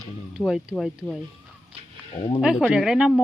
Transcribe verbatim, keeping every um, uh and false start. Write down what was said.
ถ้วยถ้วยถ้วย โอ้มัน เอ้ยเขาอยากได้น้ำ.